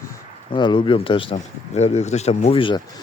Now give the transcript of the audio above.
One lubią też tam. Ktoś tam mówi, że